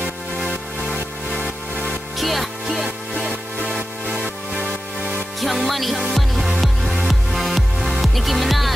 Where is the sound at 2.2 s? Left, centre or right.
Centre.